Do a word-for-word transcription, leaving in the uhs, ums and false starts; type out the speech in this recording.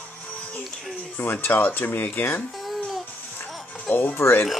You want to tell it to me again? Over and